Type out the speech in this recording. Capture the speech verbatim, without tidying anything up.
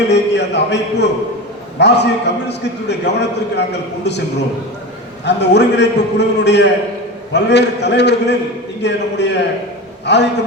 இயங்கிய அந்த அமைப்பு மார்க்சிய கம்யூனிஸ்ட் கட்சியுடைய கவனத்திற்கு நாங்கள் கொண்டு சென்றோம். அந்த ஒருங்கிணைப்பு குழுவினுடைய பல்வேறு தலைவர்களில் இங்கே நம்முடைய ஆதித்த.